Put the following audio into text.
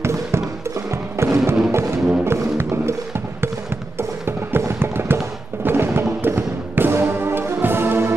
(no speech)